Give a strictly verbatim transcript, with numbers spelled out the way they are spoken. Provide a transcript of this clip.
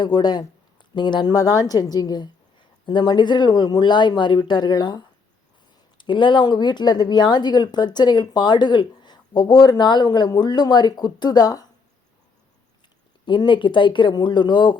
கூட நீங்கள் நன்மை தான் செஞ்சீங்க. அந்த மனிதர்கள் உங்களுக்கு முள்ளாய் மாறிவிட்டார்களா? இல்லைன்னா உங்கள் வீட்டில் அந்த வியாதிகள், பிரச்சனைகள், பாடுகள் ஒவ்வொரு நாளும் உங்களை முள்ளு மாதிரி குத்துதா? இன்னைக்கு தைக்கிற முள்ளு நோ.